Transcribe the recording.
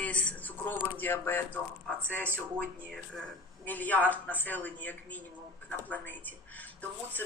З цукровим діабетом, а це сьогодні мільярд населення як мінімум на планеті. Тому це